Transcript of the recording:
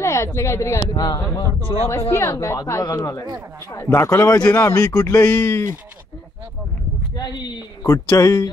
यातले काहीतरी घालून मस्ती अंगात फालतू. दाखवलं पाहिजे ना मी कुठल्याही कुठच्याही.